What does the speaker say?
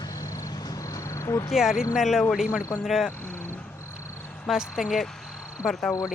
ಪೂರ್ತಿ ಆರಿದ ಮೇಲೆ ವಡೆ ಮಾಡ್ಕೊಂಡ್ರೆ ಮಸ್ತಂಗೆ ಬರ್ತಾವೆ ವಡೆ.